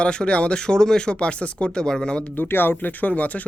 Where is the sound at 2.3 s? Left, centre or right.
Left.